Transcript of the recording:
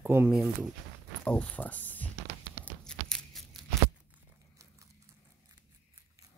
Comendo alface.